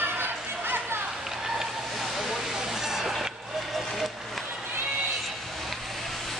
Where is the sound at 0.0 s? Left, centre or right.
Right.